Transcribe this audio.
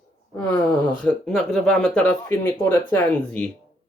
Ach, nagrywamy teraz filmik o recenzji.